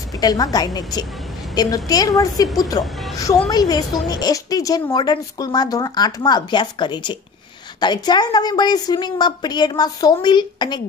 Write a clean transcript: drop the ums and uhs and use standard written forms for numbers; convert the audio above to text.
હોસ્પિટલમાં ગાયનેક છે. તેમનો 13 વર્ષીય પુત્ર સોમિલ વેસુની એસટી જૈન મોડર્ન સ્કૂલમાં ધોરણ 8માં અભ્યાસ કરે છે. તારીખ 4 નવેમ્બરે સ્વિમિંગમાં પિરિયડમાં સોમિલ અને